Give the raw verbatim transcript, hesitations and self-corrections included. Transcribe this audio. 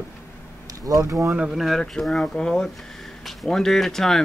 Loved one of an addict or an alcoholic. One day at a time.